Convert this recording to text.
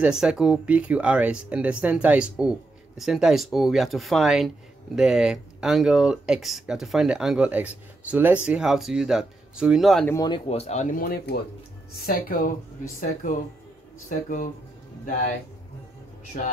The circle PQRS and the center is O. The center is O. We have to find the angle X. We have to find the angle X. So let's see how to use that. So we know our mnemonic was circle, circle, circle, die,